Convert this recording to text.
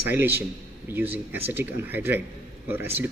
Acylation using acetic anhydride or acid.